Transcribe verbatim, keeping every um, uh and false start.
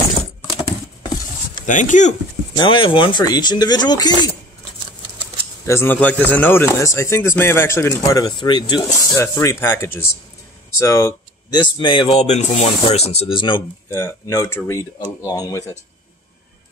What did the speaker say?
Thank you. Now I have one for each individual kitty. Doesn't look like there's a note in this. I think this may have actually been part of a three, do, uh, three packages. So this may have all been from one person, so there's no uh, note to read along with it.